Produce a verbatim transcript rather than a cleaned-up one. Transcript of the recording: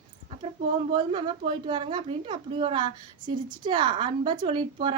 அப்புறம் போகும்போது மாமா போயிட்டு வரேங்க அப்படின்ட்டு அப்படி ஒரு சிரிச்சுட்டு அன்பாக சொல்லிட்டு போகிறாங்க.